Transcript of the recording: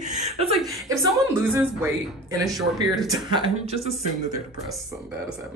That's like, if someone loses weight in a short period of time, just assume that they're depressed. Something bad has happened.